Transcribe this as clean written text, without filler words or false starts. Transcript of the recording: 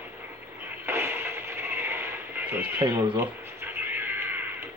So it's Kane rolls off.